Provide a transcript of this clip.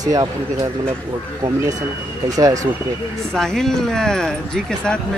आप उनके साथ मतलब कॉम्बिनेशन कैसा है शूट पे? साहिल जी के साथ।